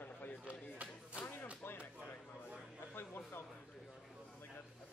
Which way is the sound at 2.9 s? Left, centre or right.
Left.